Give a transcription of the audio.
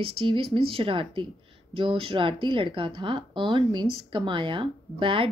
Mischievous means शरारती, जो शरारती लड़का था। अर्न मीन्स कमाया, बैड।